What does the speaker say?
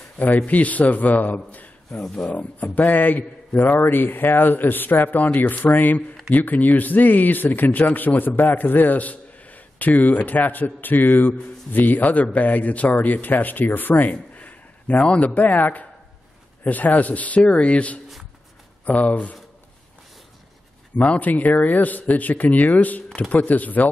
A piece of a bag that already is strapped onto your frame, you can use these in conjunction with the back of this to attach it to the other bag that's already attached to your frame. Now on the back, this has a series of mounting areas that you can use to put this